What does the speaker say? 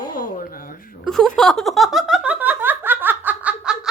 ও বাবা।